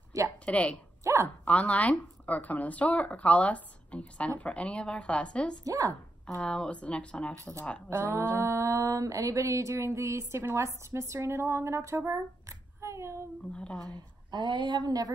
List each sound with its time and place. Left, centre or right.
0.1 s a sound: right
0.5 s speech: centre
1.0 s a sound: right
1.4 s speech: centre
5.6 s speech: right
6.4 s speech: centre
7.9 s a sound: right
13.5 s speech: centre
13.8 s speech: right